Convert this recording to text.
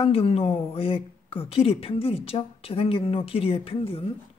경로의 그 길이 평균 있죠? 최단 경로 길이의 평균.